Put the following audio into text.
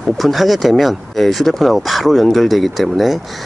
오픈하게 되면 휴대폰하고 바로 연결되기 때문에.